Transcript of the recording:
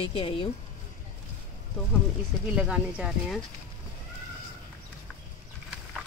लेके आई हूँ, तो हम इसे भी लगाने जा रहे हैं।